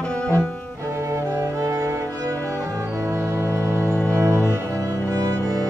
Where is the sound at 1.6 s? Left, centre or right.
Right.